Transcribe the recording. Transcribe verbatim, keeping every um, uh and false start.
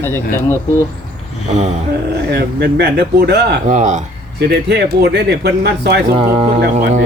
เอาจากจังเลยปู อ่า เออแม่นแม่นๆเด้อปูเด้อ อ่า สิได้เทปูได้เนี่ยเพิ่นมัดซอยสมทบทุนแล้วบัดนี้